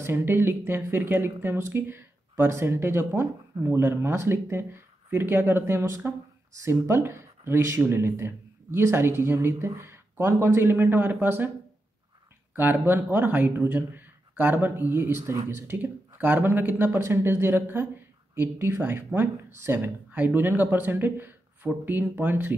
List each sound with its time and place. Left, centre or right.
0.0 s speech: right
12.5 s speech: right